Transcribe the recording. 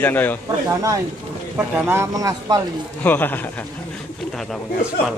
Perdana mengaspal ini. Wah, perdana mengaspal.